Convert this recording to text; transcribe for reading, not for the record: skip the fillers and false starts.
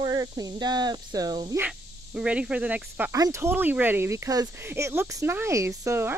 Cleaned up. So yeah, we're ready for the next spot. I'm totally ready because it looks nice. So